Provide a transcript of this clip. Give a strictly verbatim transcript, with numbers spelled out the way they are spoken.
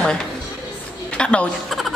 មើលអត់ដូច។